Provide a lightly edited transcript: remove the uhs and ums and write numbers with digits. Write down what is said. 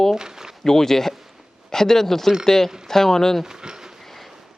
요거 이제 헤드랜턴 쓸 때 사용하는.